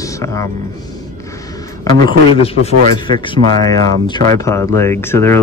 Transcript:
I'm recording this before I fix my tripod leg, so they're a